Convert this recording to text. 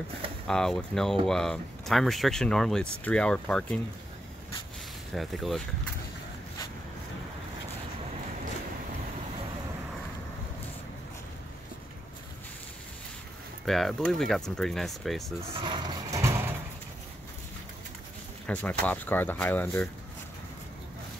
With no time restriction. Normally it's 3-hour parking. Yeah, take a look. But yeah, I believe we got some pretty nice spaces. Here's my pop's car, the Highlander.